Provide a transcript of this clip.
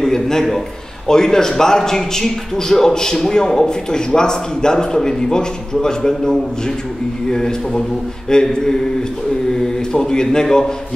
Jednego, o ileż bardziej ci, którzy otrzymują obfitość łaski i daru sprawiedliwości, królować będą w życiu i z powodu jednego.